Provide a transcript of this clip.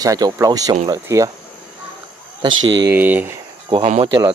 Xa chỗ lâu xong lại thia ta chỉ của họ muốn cho là.